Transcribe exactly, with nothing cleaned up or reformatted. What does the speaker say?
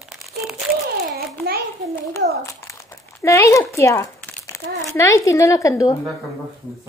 ನಾಯಿಗೆ ಹಾಕ್ತೀಯಾ? ನಾಯಿ ತಿನ್ನಲ್ಲ ಕಂದು.